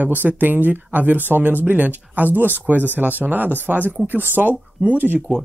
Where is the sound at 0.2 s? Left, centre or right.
Right.